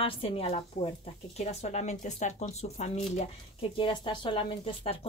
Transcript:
Ni a la puerta, que quiera solamente estar con su familia, que quiera solamente estar con